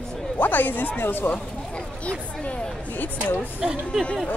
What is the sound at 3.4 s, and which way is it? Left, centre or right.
Speech, centre.